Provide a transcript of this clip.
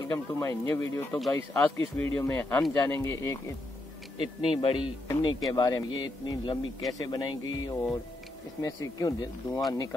Welcome to my new video. तो guys आज की इस वीडियो में हम जानेंगे एक इतनी बड़ी चिमनी के बारे में, ये इतनी लंबी कैसे बनाई गई और इसमें से क्यों धुआं निकल।